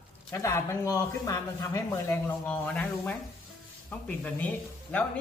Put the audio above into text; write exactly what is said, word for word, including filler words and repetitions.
กระดาษมันงอขึ้นมามันทำให้เมอแรงเรางอนะรู้ไหม ต้องปิดแบบนี้แล้ว